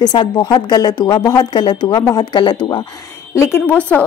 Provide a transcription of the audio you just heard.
के साथ बहुत गलत हुआ, बहुत गलत हुआ, बहुत गलत हुआ। लेकिन वो